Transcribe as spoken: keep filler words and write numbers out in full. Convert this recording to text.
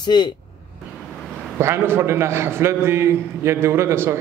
Waxaan u fadhinaa xafladdii iyo dowladda soo.